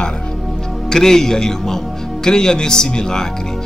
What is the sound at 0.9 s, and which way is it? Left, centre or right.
Speech, centre.